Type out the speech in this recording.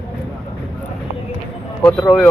Otro.